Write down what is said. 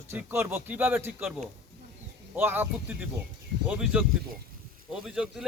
ঠিক করব কিভাবে ঠিক করব? ও আপত্তি দিব, অভিযোগ দিব, অভিযোগ দিলে।